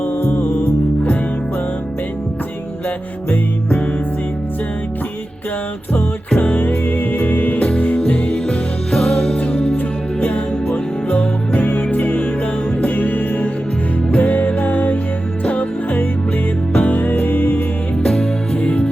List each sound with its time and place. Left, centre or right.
0.0 s music: left
5.9 s music: left
8.4 s music: centre; by 17.6 s left
18.0 s music: left